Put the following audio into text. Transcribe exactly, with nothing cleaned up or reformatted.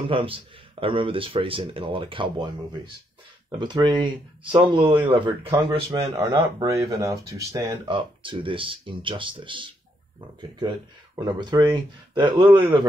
Sometimes I remember this phrase in, in a lot of cowboy movies. Number three, some lily-livered congressmen are not brave enough to stand up to this injustice. Okay, good. Or number three, that lily-livered